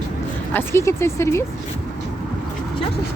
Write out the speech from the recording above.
А скільки цей сервіс?